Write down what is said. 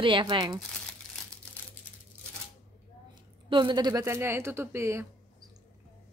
Ya, Feng. Tuh minta dibacain yang itu tuh, Pi.